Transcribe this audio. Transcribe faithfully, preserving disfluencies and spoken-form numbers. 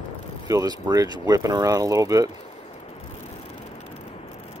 Feel this bridge whipping around a little bit.